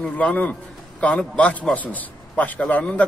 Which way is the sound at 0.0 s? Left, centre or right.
Centre.